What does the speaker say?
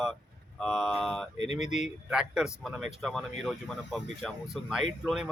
8 tractors మనం extra మనం ఈరోజు మనం పంపించాము. సో నైట్లోనే.